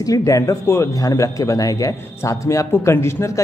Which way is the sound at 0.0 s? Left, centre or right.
Left.